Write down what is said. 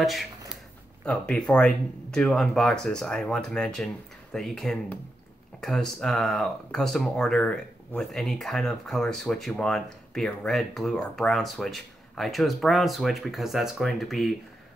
Oh, before I do unbox this, I want to mention that you can custom order with any kind of color switch you want, be it red, blue, or brown switch. I chose brown switch because that's going to be